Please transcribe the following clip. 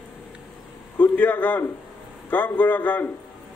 Khundia khan, kam kura khan.